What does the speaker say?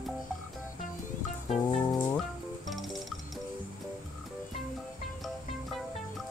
4.